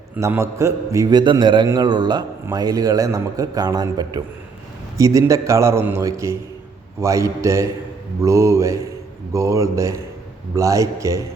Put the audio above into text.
നമുക്ക് വിവിധ നിറങ്ങളുള്ള മയിലുകളെ നമുക്ക് കാണാൻ പറ്റും. ഇതിന്റെ കളറൊന്ന് നോക്കി, white, blue, gold, black.